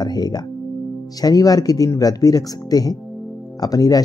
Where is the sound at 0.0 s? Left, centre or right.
Left.